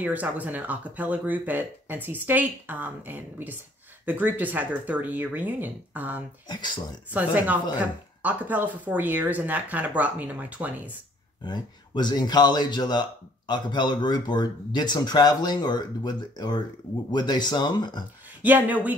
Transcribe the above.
Years I was in an a cappella group at NC State, and the group just had their 30-year reunion. Excellent. So I sang a cappella for 4 years, and that kind of brought me into my 20s. All right. Was in college the a cappella group, or did some traveling, or would they some? Yeah, no, we